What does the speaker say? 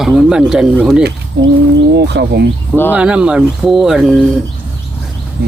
มันบ้านจันทร์คนนี้ โอ้ ครับผม ผมมานำมันผู้อัน